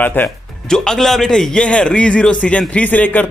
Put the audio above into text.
बात है। जो अगला अपडेट है ये है रीजीरो सीजन 3 से लेकर।